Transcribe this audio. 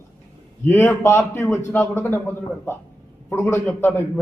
ఏ party వచ్చినా కూడా నేను మొదలు పెడతా. ఇప్పుడు కూడా చెప్తాను.